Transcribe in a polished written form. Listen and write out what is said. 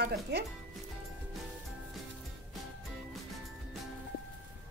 करके।